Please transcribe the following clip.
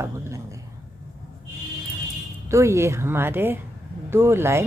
बुन लेंगे। तो ये हमारे दो लाइन।